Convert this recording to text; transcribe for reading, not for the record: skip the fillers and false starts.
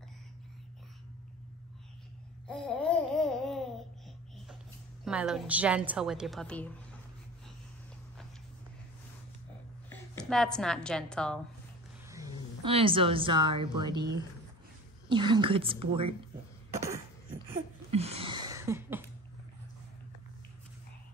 Milo, gentle with your puppy. That's not gentle. I'm so sorry, buddy. You're a good sport.